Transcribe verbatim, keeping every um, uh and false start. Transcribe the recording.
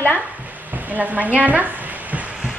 En las mañanas.